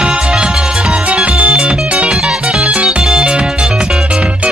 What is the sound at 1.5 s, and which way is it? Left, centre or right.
Music, centre.